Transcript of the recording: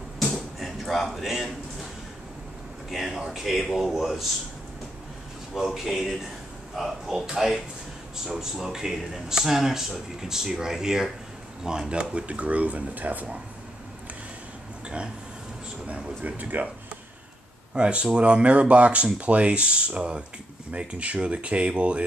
And drop it in. Again, our cable was located, pulled tight, so it's located in the center. So if you can see right here, lined up with the groove in the Teflon. Okay, so then we're good to go. All right, so with our mirror box in place, making sure the cable